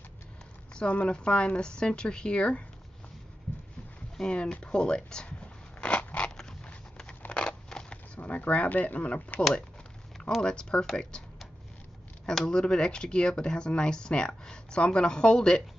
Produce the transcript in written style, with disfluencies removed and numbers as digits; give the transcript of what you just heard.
So I'm going to find the center here and pull it. So when I grab it, I'm going to pull it. Oh, that's perfect. Has a little bit extra give, but it has a nice snap. So I'm going to hold it.